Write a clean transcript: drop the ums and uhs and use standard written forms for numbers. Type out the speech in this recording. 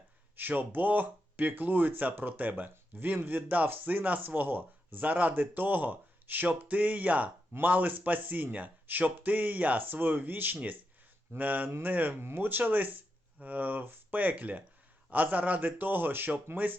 Що Бог піклується про тебе. Він віддав Сина свого заради того, щоб ти і я мали спасіння, щоб ти і я свою вічність не мучились в пеклі, а заради того, щоб ми